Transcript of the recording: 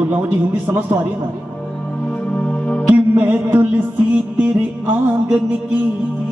रहा हूं जी, हिंदी समझ तो आ रही है ना? कि मैं तुलसी तेरे आंगन की।